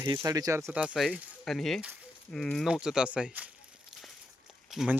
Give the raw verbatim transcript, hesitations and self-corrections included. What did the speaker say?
हे साडेचारचं तास आहे आणि हे नऊचं तास आहे. म्हणजे.